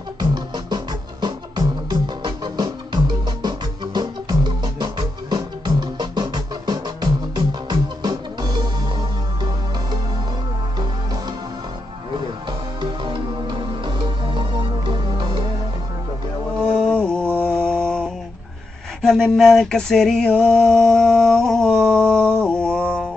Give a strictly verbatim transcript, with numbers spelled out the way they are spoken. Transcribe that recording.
La nena del caserío.